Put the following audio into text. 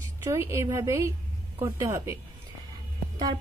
চিত্রই এইভাবেই করতে হবে।